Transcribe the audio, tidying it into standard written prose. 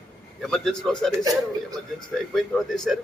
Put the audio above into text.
ఎమర్జెన్సీలో ఒకసారి వేశారు, ఎమర్జెన్సీ అయిపోయిన తర్వాత వేశారు.